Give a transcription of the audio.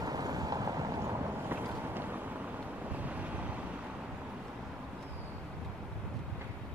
(no speech)